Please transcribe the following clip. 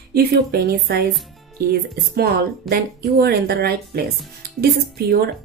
If your penis size is small, then you are in the right place. This is pure.